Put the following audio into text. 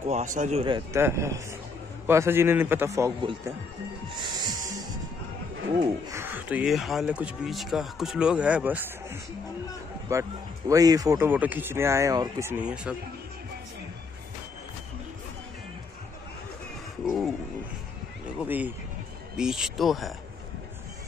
कुहासा जो रहता है, कुहासा जिन्हें नहीं पता फॉग बोलते हैं। ओ तो ये हाल है कुछ बीच का। कुछ लोग है बस, बट वही फोटो वोटो खींचने आए हैं और कुछ नहीं है सब। देखो भी बीच तो है।